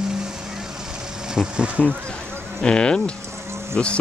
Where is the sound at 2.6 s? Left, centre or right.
Centre.